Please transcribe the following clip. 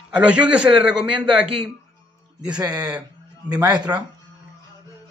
A los yogis se les recomienda aquí, dice mi maestra,